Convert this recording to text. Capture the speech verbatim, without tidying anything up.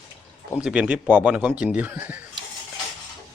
ผมสิเปลี่ยนพริกปอบบ่เนี่ยผมกินดิบ